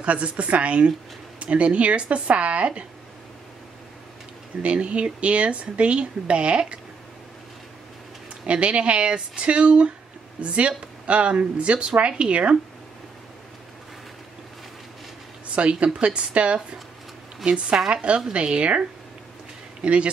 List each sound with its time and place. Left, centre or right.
0.0 s speech: right
4.6 s speech: right
8.5 s speech: right
15.5 s speech: right